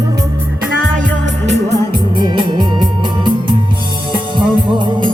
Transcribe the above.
나 여기 왔네.